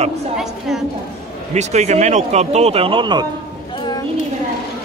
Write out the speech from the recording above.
Hästi läheb. Mis kõige menukam toode on olnud?